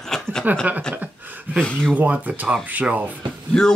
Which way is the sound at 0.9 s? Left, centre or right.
Right.